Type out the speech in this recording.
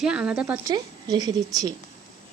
আলাদা পাত্রে রেখে দিচ্ছি।